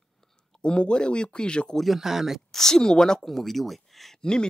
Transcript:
Umugore wikwije ku buryo nta na kimwe ubona ku mubiri we.